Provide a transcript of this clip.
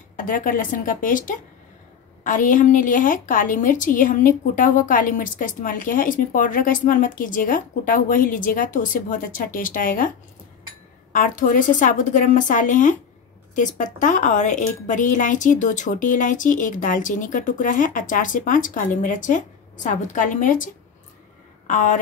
अदरक और लहसुन का पेस्ट। और ये हमने लिया है काली मिर्च, ये हमने कुटा हुआ काली मिर्च का इस्तेमाल किया है। इसमें पाउडर का इस्तेमाल मत कीजिएगा, कुटा हुआ ही लीजिएगा तो उससे बहुत अच्छा टेस्ट आएगा। और थोड़े से साबुत गरम मसाले हैं, तेज़पत्ता और एक बड़ी इलायची, 2 छोटी इलायची, एक दालचीनी का टुकड़ा है और 4 से 5 काली मिर्च है, साबुत काली मिर्च। और